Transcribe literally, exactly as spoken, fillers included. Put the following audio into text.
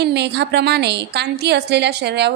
मेघाप्रमाणे कांती असलेल्या शरीरावर.